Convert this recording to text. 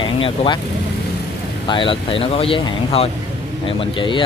Nha cô bác, tài lực thì nó có giới hạn thôi, thì mình chỉ.